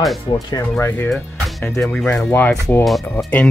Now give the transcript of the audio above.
Wire 4 camera right here, and then we ran a wire 4 in.